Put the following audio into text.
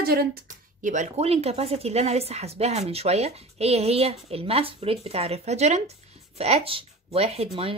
Refrigerant. يبقى ال cooling capacity اللي أنا لسه حاسباها من شوية هي هي ال mass flow rate بتاع ال refrigerant في H 1.